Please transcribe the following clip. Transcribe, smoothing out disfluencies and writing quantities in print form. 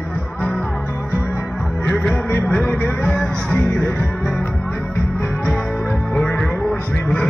You got me begging and stealing for your sweet love.